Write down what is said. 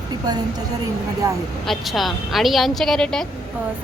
पर्यंतच्या रेंजमध्ये आहेत. अच्छा, आणि यांचे काय रेट आहेत?